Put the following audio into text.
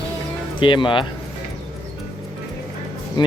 เกมเหรอ?